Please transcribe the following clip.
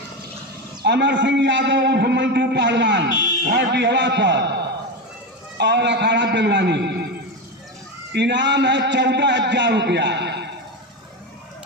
अमर सिंह यादव उर्फ मंटू पहलवान, घर डिहवा पर और अखाड़ा बेलवानी। इनाम है 14,000 रुपया।